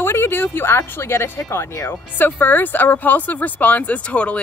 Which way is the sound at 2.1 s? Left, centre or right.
Left.